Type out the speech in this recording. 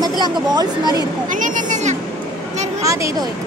அங்கே வால்ஸ் மாதிரி இருக்கும். அதே இதோ.